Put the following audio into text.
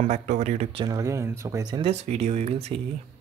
Back to our YouTube channel again. So guys, in this video we will see